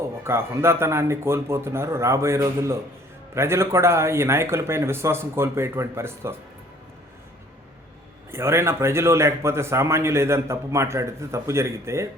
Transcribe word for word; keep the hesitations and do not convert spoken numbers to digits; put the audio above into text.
ఒక హుందాతనాన్ని కోల్పోతున్నారు. రాబోయే రోజుల్లో ప్రజలు కూడా ఈ నాయకులపైన విశ్వాసం కోల్పోయేటువంటి పరిస్థితి వస్తుంది. ఎవరైనా ప్రజలు లేకపోతే సామాన్యులు ఏదైనా తప్పు మాట్లాడితే, తప్పు జరిగితే.